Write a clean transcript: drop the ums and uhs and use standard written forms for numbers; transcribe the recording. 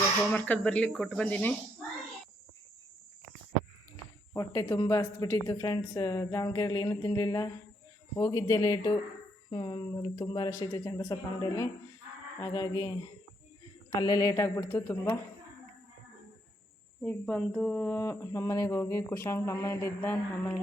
ಹೋಮ್ವರ್ಕದು ಬರ್ಲಿಕ್ಕೆ ಕೊಟ್ಟು ಬಂದೀನಿ. ಹೊಟ್ಟೆ ತುಂಬ ಹಸ್ದ್ಬಿಟ್ಟಿತ್ತು ಫ್ರೆಂಡ್ಸ್. ದಾವಣಗೆರೆಯಲ್ಲಿ ಏನೂ ತಿನ್ನಲಿಲ್ಲ, ಹೋಗಿದ್ದೆ ಲೇಟು. ತುಂಬ ರಶ್ ಇತ್ತು ಚನ್ನಬಸಪ್ಪ ಅಂಗಡಿಯಲ್ಲಿ, ಹಾಗಾಗಿ ಅಲ್ಲೇ ಲೇಟ್ ಆಗಿಬಿಡ್ತು ತುಂಬ. ಈಗ ಬಂದು ನಮ್ಮನೆಗೆ ಹೋಗಿ, ಕುಶಾಂಕ್ ನಮ್ಮನೇಲಿದ್ದ, ನಮ್ಮನೇಲಿ.